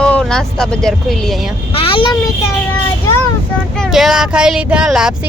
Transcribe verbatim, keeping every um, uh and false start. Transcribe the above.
નાસ્તા બજાર ખુલી અહીંયા. હાલો મિત્રો, જો. કેળા ખાઈ લીધા, લાપસી.